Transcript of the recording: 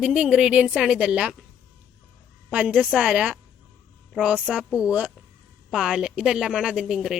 ഇതിന്റെ ഇൻഗ്രീഡിയൻസ് ആണ് ഇതെല്ലാം. പഞ്ചസാര, റോസാപ്പൂവ്, പാല്, ഇതെല്ലാമാണ് അതിന്റെ ഇൻഗ്രീഡിയൻസ്.